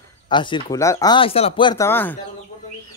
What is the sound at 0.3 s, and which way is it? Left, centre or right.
Speech, centre.